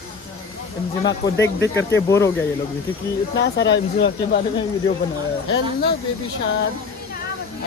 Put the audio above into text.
MG मार्ग को देख देख करके बोर हो गया ये लोग भी, क्योंकि इतना सारा MG मार्ग के बारे में वीडियो बनाया है। Hello baby shark.